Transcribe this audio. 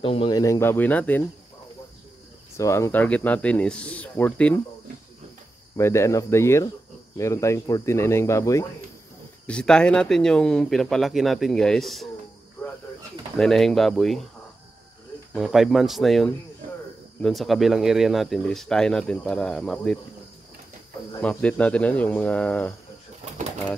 Itong mga inahing baboy natin. So ang target natin is 14 by the end of the year. Meron tayong 14 na inahing baboy. Bisitahin natin yung pinapalaki natin, guys, na inahing baboy. Mga 5 months na yun. Doon sa kabilang area natin, bisitahin natin para ma-update natin yung mga